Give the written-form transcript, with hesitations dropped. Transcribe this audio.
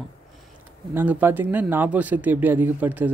நாங்கள் பார்த்திங்கன்னா ஞாபக சக்தி எப்படி அதிகப்படுத்துறது.